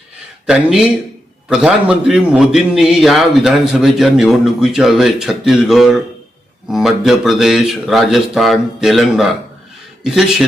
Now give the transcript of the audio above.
त्यांनी प्रधानमंत्री मोदींनी या विधानसभेच्या निवडणुकीच्या वेळेस छत्तीसगड, मध्य प्रदेश, राजस्थान, तेलंगणा इथे.